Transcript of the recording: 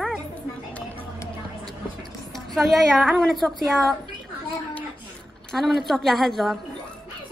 So yeah, y'all, I don't want to talk to y'all. I don't want to talk y'all heads off.